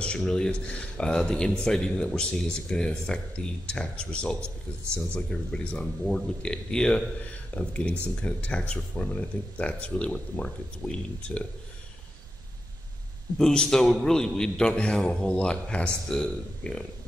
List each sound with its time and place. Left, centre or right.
0.0 s a man's voice: centre
13.4 s a man's voice: centre